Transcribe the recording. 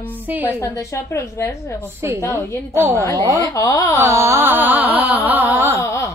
Bastant d'això, però els verds, escolta, oye, ni tan mal, eh? Oh! Oh! Oh! Oh! Oh!